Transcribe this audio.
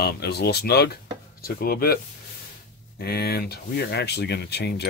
It was a little snug, took a little bit, and we are actually going to change